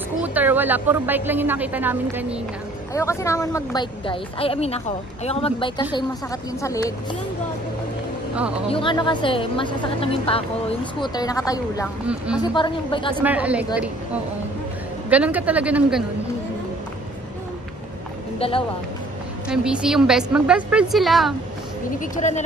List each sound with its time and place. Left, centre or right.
0.2 s speech: centre
2.9 s a woman's voice: centre
8.6 s a woman's voice: centre
13.2 s speech: centre
15.0 s speech: centre
18.4 s a woman's voice: centre
19.5 s speech: centre
22.0 s speech: left